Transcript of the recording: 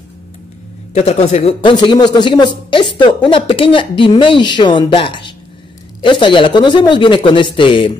¿Qué otra conseguimos? Conseguimos esto, una pequeña Dimension Dash. Esta ya la conocemos, viene con este.